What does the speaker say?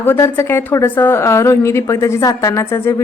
अगोदरचं काय थोडंसं रोहिणी दीपक त्याची जातानाचं जे.